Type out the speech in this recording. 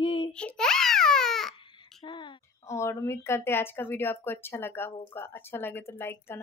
हाँ, और उम्मीद करते हैं आज का वीडियो आपको अच्छा लगा होगा। अच्छा लगे तो लाइक करना।